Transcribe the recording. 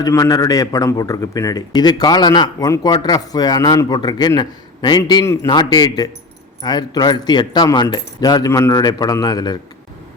மன்னருடைய படம் போட்டிருக்கு பின்னாடி. இது காலனா 1/4 ஆஃப் அணான்னு போட்டிருக்கு. 1908, 1908ஆம் ஆண்டு ஜார்ஜ் மன்னருடைய படம் தான் இதில் இருக்குது.